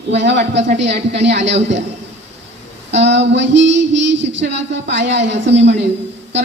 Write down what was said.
वह्या वाटपासाठी या ठिकाणी आल्या होत्या. वही ही शिक्षणाचा पाया आहे असं मी म्हणेन. कारण